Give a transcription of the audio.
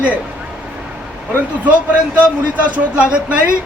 परंतु जोपर्यंत मुलीचा शोध लागत नाही.